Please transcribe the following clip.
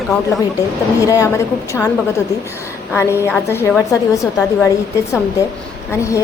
अकाउंटला भेटेल. तर मिहिरा यामध्ये खूप छान बघत होती आणि आजचा शेवटचा दिवस होता, दिवाळी इथेच संपते आणि हे.